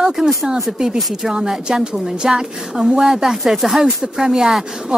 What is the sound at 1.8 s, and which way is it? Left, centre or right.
Speech, right.